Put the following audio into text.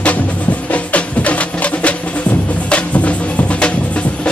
(no speech)